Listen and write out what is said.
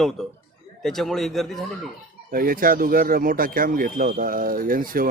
नव्हतं, त्याच्यामुळे ही गर्दी झालेली आहे. याच्या अगोदर मोठा कॅम्प घेतला होता एन.